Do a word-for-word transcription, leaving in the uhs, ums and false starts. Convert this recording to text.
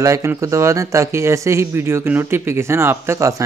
Icon को दबा दें ताकि ऐसे ही वीडियो की नोटिफिकेशन आप तक आसानी।